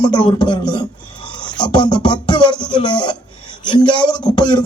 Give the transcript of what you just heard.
மன்ற உறுப்பினர்கள் தான். அப்போ அந்த 10 வருஷத்தில் எங்காவது குப்பை.